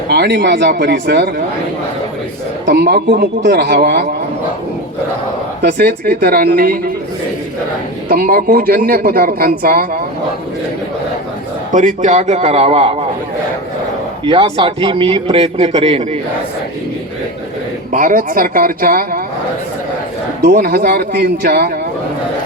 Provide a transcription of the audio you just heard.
आणि माझा परिसर तंबाखूमुक्त राहावा, तसेच इतरांनी तंबाखूजन्य पदार्थांचा परित्याग करावा यासाठी मी प्रयत्न करेन. भारत सरकारच्या 2003च्या.